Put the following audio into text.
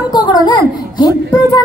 곡으로는 예쁘잖아.